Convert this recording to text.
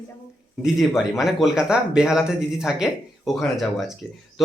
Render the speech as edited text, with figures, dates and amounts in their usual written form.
দিদির বাড়ি, মানে কলকাতা বেহালাতে দিদি থাকে, ওখানে যাবো আজকে। তো।